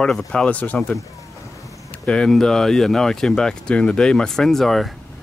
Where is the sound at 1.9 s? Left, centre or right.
Centre.